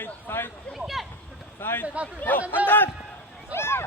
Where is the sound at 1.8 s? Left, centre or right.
Right.